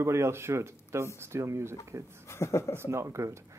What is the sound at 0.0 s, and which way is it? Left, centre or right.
A man's voice, right.